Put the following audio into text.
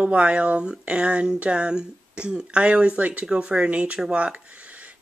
While, and I always like to go for a nature walk.